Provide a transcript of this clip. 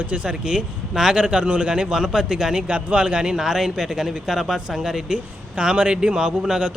వచ్చేసరికి నాగర్ కర్నూలు కానీ, వనపర్తి కానీ, గద్వాల్ కానీ, నారాయణపేట కానీ, వికారాబాద్, సంగారెడ్డి, కామారెడ్డి, మహబూబ్ నగర్తో.